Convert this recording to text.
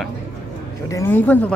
Jordan Evans.